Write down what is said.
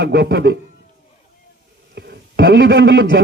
గొప్పది. తల్లిదండ్రులు.